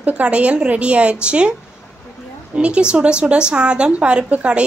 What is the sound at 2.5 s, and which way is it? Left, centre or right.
A woman's voice, centre.